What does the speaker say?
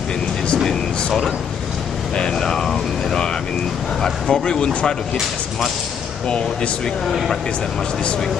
It's been sorted, and I mean, I probably won't try to hit as much ball this week, practice that much this week.